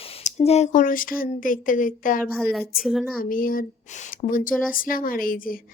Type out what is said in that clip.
যাই হোক, অনুষ্ঠান দেখতে দেখতে আর ভাল লাগছিলো না, আমি আর বোন চলে আসলাম। আর এই যে।